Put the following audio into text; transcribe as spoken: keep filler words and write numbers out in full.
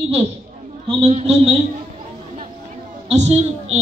Որ համընկնում է, ասեմ։